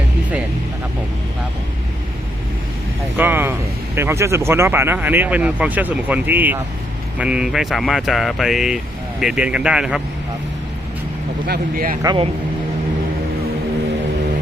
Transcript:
เป็นพิเศษนะครับผมครับผมให้ ก็ พิเศษ เป็นความเชื่อส่วนบุคคลเนาะป่าเนาะอันนี้เป็นความเชื่อส่วนบุคคลที่ ครับ มันไม่สามารถจะไปเบียดเบียนกันได้นะครับ ครับ ขอบคุณมากคุณเบียร์ ครับผม